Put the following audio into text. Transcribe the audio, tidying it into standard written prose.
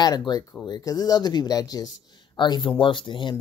Had a great career, because there's other people that just are even worse than him.